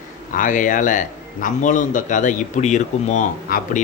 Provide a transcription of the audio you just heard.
ஆகையால் நம்மளும் இந்த கதை இப்படி இருக்குமோ அப்படி.